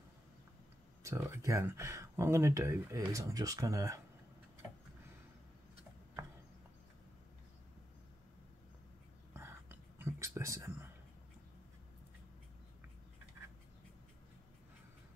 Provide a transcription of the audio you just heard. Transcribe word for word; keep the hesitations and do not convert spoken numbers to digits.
So again, what I'm gonna do is I'm just gonna mix this in.